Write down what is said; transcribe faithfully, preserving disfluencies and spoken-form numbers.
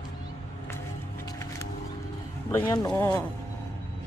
Beli nó.